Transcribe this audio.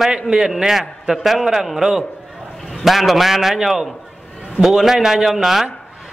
មានអ្នកតតឹងរឹងរូសបានប្រមាណហើយញោម4ហើយណាញោមណា។